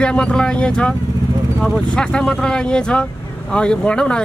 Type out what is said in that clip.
मन्त्रालय यहीँ छ, अब स्वास्थ्य मन्त्रालय यहीँ छ, यो भनौँ न।